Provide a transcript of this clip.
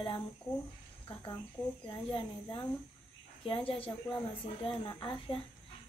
Dada mkuu, kaka mkuu, kiranja ya nidhamu, kiranja ya chakula, mazingira na afya.